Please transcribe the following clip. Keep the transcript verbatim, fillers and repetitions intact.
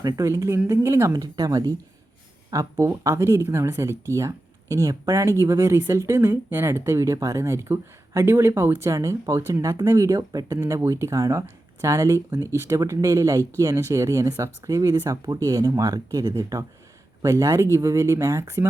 കേട്ടോ, അല്ലെങ്കിൽ എന്തെങ്കിലും കമൻറ്റ് ഇട്ടാൽ മതി. അപ്പോൾ അവരായിരിക്കും നമ്മൾ സെലക്ട് ചെയ്യുക. ഇനി എപ്പോഴാണ് give away result എന്ന് ഞാൻ അടുത്ത വീഡിയോ പറയുന്നതായിരിക്കും. അടിപൊളി പൗച്ചാണ്. പൗച്ച് ഉണ്ടാക്കുന്ന വീഡിയോ പെട്ടെന്ന് തന്നെ പോയിട്ട് കാണുക. ചാനൽ ഒന്ന് ഇഷ്ടപ്പെട്ടിട്ടുണ്ടെങ്കിൽ ലൈക്ക് ചെയ്യാനും ഷെയർ ചെയ്യാനും സബ്സ്ക്രൈബ് ചെയ്ത് സപ്പോർട്ട് ചെയ്യാനും മറക്കരുത് കേട്ടോ. അപ്പോൾ എല്ലാവരും ഗിവ് അവേയിൽ മാക്സിമം.